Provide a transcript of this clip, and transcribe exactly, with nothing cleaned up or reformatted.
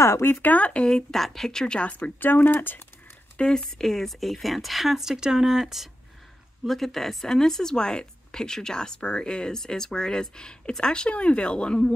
Uh, we've got a that Picture Jasper donut. This is a fantastic donut. Look at this. And this is why Picture Jasper is, is where it is. It's actually only available in